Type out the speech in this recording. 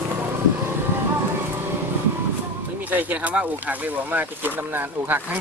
ไม่มีใครเขียนคำว่าอกหักเลยบอกมาจะเขียนตำนานอกหักครั้ง